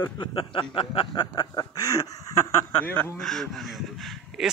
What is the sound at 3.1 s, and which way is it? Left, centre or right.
Speech, centre.